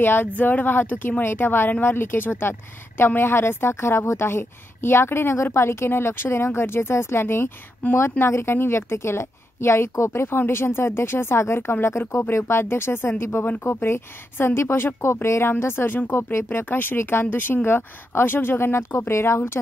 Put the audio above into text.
या जड वाहतुकीमुळे त्या वारंवार लिकेज होतात, त्यामुळे हा रस्ता खराब होत आहे. याकडे नगरपालिकेनं लक्ष देणं गरजेचं असल्याने मत नागरिकांनी व्यक्त केलंय. यावेळी कोपरे फाउंडेशनचे अध्यक्ष सागर कमलाकर कोपरे, उपाध्यक्ष संदीप बबन कोपरे, संदीप अशोक कोपरे, रामदास अर्जुन कोपरे, प्रकाश श्रीकांत दुशिंग, अशोक जगन्नाथ कोपरे, राहुल.